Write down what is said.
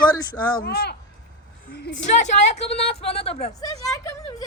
Barış. Ha almış. Sıraç ayakkabını at bana da bırak. Sıraç ayakkabını bize.